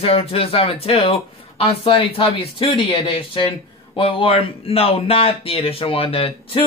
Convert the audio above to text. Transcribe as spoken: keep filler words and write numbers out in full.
zero two seven two on Slendytubbies two D edition. Or, or no, not the edition one, the two.